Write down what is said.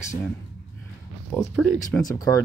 Both pretty expensive cards.